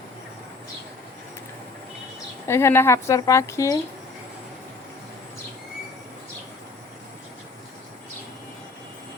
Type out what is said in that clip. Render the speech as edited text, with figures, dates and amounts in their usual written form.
এখানে হাফসার পাখি।